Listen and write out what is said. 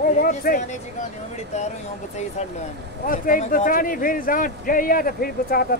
वो बात सही। बचानी फिर जहाँ जाइए तो फिर बचाता।